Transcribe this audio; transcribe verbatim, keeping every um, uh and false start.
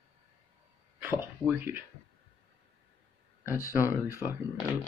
Oh, wicked. That's not really fucking real.